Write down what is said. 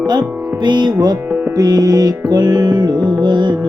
ಅಪ್ಪಿ ಒಪ್ಪಿಕೊಳ್ಳುವನು.